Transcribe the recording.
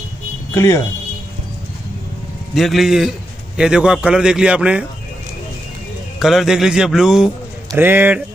Clear. देख लीजिए, ये देखो आप कलर देख लिया आपने, कलर देख लीजिए, ब्लू, रेड।